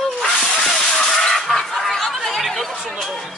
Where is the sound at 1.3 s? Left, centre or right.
Centre.